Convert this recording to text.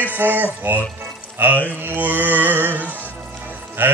For what I'm worth.